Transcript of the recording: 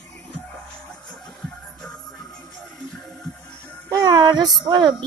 Yeah, I just want to be.